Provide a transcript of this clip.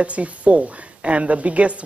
34, and the biggest